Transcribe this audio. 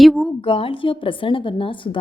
ಇವು ಗಾಳಿಯ ಪ್ರಸರಣವನ್ನು.